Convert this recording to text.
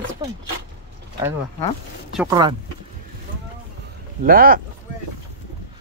It's fine. Ano, ha? Shukran. La.